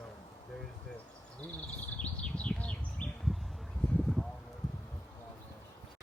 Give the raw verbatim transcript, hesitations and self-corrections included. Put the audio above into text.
There is the wings.